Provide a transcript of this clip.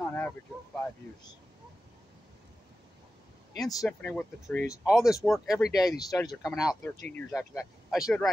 On average of 5 years. In symphony with the trees. All this work every day, these studies are coming out 13 years after that. I should write.